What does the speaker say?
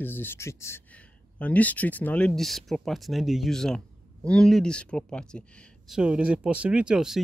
Is the street, and this street now only this property now they use am, only this property. So there's a possibility of say.